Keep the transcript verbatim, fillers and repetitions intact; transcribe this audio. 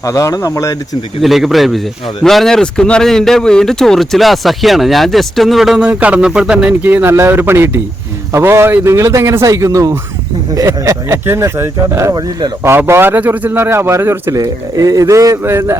അതാണ് നമ്മളായിട്ട് ചിന്തിക്കുന്നത്. ഇതിലേക്ക് പ്രേരിപ്പിച്ചത് എന്ന് പറഞ്ഞാൽ റിസ്ക് എന്ന് പറഞ്ഞാൽ ഇതിന്റെ ഇതിന്റെ ചൊറിച്ചിൽ അസഹ്യമാണ്. ഞാൻ ജസ്റ്റ് ഒന്ന് ഇവിടെ ഒന്ന് കടന്നപ്പോൾ തന്നെ എനിക്ക് നല്ല ഒരു പണി കിട്ടി. അപ്പോ നിങ്ങളിത് എങ്ങനെ സഹിക്കുന്നു? സഹിക്കന്നെ, സഹിക്കാത്ത വഴിയില്ലല്ലോ. അപാര ചൊറിച്ചിൽ എന്ന് പറഞ്ഞാൽ അപാര ചൊറിച്ചില്. ഇ- ഇത് പിന്നെ.